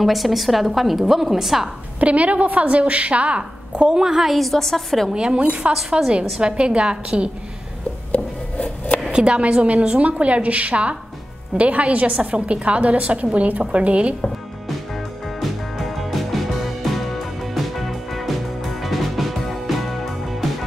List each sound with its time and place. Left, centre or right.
0.0 s a woman's voice: centre
2.0 s a woman's voice: right
4.0 s a woman's voice: centre
4.4 s a woman's voice: centre
5.1 s a woman's voice: right
5.5 s a woman's voice: centre
6.4 s a woman's voice: right
9.1 s a woman's voice: right
15.4 s music: centre